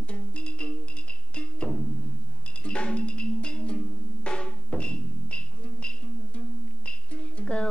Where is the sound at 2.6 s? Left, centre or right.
Left.